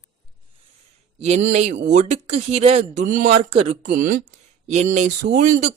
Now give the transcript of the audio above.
என்னை ஒடுக்குகிற துன்மார்க்கருக்கும் என்னை சூழ்ந்து